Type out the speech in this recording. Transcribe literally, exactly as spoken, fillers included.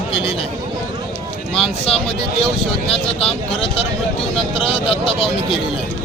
केलेलं आहे. माणसामध्ये देव शोधण्याचं काम खरं तर मृत्यूनंतर दत्ताभाऊनी केलेलं आहे.